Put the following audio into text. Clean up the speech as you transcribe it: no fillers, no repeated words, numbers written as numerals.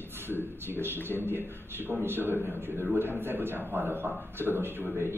次几个时间点，是公民社会朋友觉得，如果他们再不讲话的话，这个东西就会被。